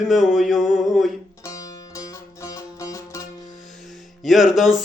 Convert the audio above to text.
Oy oy. Yardan.